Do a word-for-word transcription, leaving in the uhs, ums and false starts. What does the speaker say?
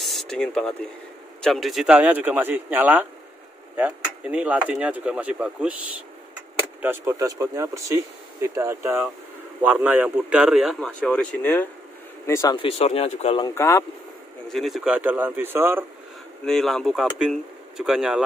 Dingin banget ini. Jam digitalnya juga masih nyala ya. Ini lacinya juga masih bagus. Dashboard-dashboardnya bersih, tidak ada warna yang pudar ya, masih orisinil. Ini sun visornya juga lengkap. Yang sini juga ada sun visor. Ini lampu kabin juga nyala.